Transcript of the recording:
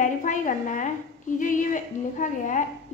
Verify करना है कि जो ये लिखा गया है।